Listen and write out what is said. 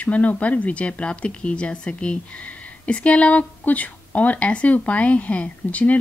दुश्मनों पर विजय प्राप्त की जा सके। इसके अलावा कुछ और ऐसे उपाय हैं जिन्हें।